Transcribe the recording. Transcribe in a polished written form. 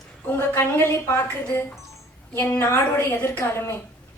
உங்க கண்களை பார்க்குறது என் நாடோட எதிர்காலமே.